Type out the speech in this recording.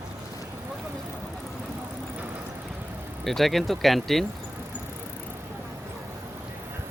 এটা কিন্তু ক্যান্টিন।